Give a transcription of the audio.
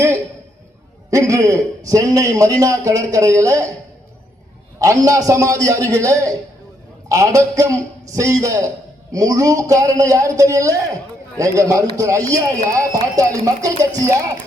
இன்று சென்னை மரீனா கடற்கரையில அண்ணா சமாதி அருகிலே அடக்கம் செய்த முழு காரணம் யாரு தெரியல? எங்க மருத்துவர் ஐயா, பாட்டாளி மக்கள் கட்சியா.